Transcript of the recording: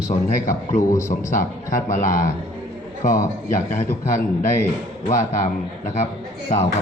ศลให้กับครูสมศักดิ์ชาติมาลา ก็อยากจะให้ทุกท่านได้ว่าตามนะครับกล่าวคำ